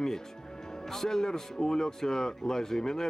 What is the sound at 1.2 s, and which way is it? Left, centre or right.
Speech, centre.